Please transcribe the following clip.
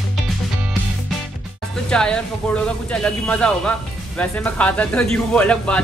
तो चाय और पकौड़ों का कुछ अलग ही मज़ा होगा। वैसे मैं खाता तो नहीं हूँ, वो अलग बात।